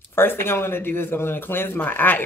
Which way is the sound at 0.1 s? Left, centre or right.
Left.